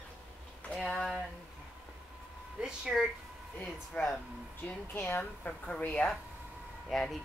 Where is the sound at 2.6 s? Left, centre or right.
Centre.